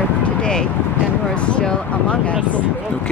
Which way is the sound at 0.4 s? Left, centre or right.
Centre.